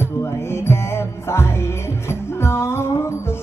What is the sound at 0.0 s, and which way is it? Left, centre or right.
Music, left.